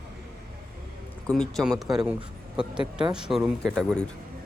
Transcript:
খুবই চমৎকার এবং প্রত্যেকটা শোরুম ক্যাটাগরির।